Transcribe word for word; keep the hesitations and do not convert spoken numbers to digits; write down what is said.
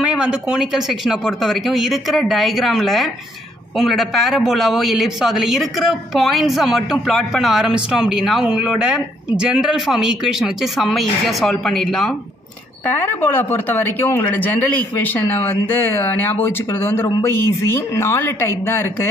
வந்து கோனிக்கல் செக்ஷனை பொறுத்த வரைக்கும் இருக்கிற டயக்ராமில் உங்களோட பேரபோலாவோ எலிப்ஸோ அதில் இருக்கிற பாயிண்ட்ஸை மட்டும் பிளாட் பண்ண ஆரம்பிச்சிட்டோம் அப்படின்னா உங்களோட general form equation வச்சு செம்ம ஈஸியாக சால்வ் பண்ணிடலாம். பேரபோலா பொறுத்த வரைக்கும் உங்களோட ஜென்ரல் ஈக்குவேஷனை வந்து ஞாபகம் வச்சுக்கிறது வந்து ரொம்ப ஈஸி. நாலு டைப் தான் இருக்குது.